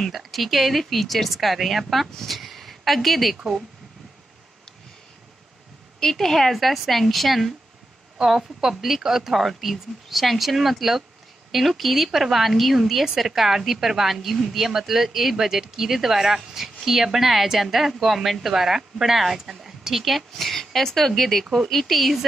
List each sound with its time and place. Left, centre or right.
0.1 s a woman's voice: centre
5.9 s a woman's voice: centre
8.4 s a woman's voice: right
8.8 s a woman's voice: centre